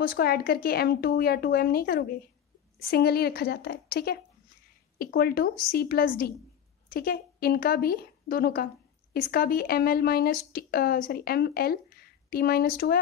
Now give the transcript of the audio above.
उसको ऐड करके m2 या 2m नहीं करोगे, सिंगल ही रखा जाता है, ठीक है। Equal to C plus D, ठीक है। इनका भी दोनों का, इसका भी M L minus T, sorry M L T minus 2 है।